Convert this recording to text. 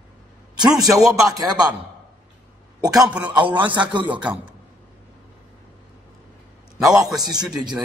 Troops ɛwɔ back ɛba no. O camp no, I will ransack your camp. Na wakwasi so de gyina.